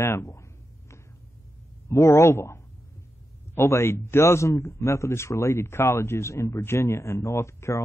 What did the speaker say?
Danville. Moreover, over a dozen Methodist-related colleges in Virginia and North Carolina.